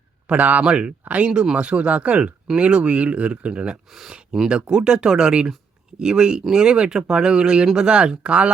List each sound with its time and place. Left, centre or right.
0.3 s speech: right
3.8 s speech: centre
4.1 s a sound: centre
4.4 s speech: centre